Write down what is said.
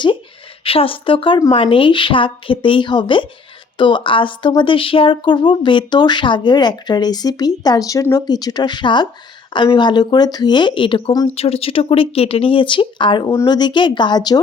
স্বাস্থ্যকর মানেই শাক খেতেই হবে। তো আজ তোমাদের শেয়ার করব বেতো শাকের একটা রেসিপি। তার জন্য কিছুটা শাক আমি ভালো করে ধুয়ে এরকম ছোট ছোট করে কেটে নিয়েছি, আর অন্যদিকে গাজর।